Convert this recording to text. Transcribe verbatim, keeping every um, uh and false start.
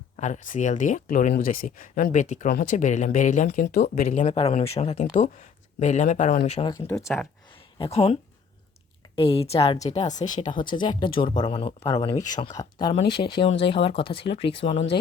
আর CL দিয়ে chlorine বুঝাইছি। যেমন ব্যতিক্রম হচ্ছে বেরিলিয়াম। বেরিলিয়াম কিন্তু বেরিলিয়ামের পারমাণবিক সংখ্যা কিন্তু বেরিলিয়ামের পারমাণবিক সংখ্যা কিন্তু চার। এখন এই চার যেটা আছে সেটা হচ্ছে যে একটা জোড় পরমাণু পারমাণবিক সংখ্যা, তার মানে সে সে অনুযায়ী হওয়ার কথা ছিল ট্রিক্স ওয়ান অনুযায়ী।